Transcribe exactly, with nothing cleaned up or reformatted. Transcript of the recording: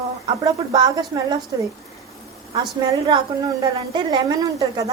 అప్పుడప్పుడు బాగా స్మెల్ వస్తుంది. ఆ స్మెల్ రాకుండా ఉండాలంటే లెమన్ ఉంటుంది కదా.